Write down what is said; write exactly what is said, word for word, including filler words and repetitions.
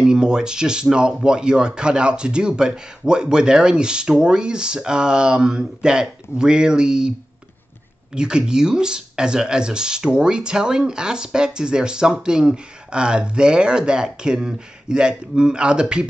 Anymore. It's just not what you're cut out to do. But what were there any stories um, that really you could use as a as a storytelling aspect? Is there something uh, there that can that other people